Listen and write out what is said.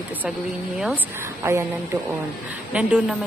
Dito sa Green Hills. Ayan, nandoon. Nandoon naman.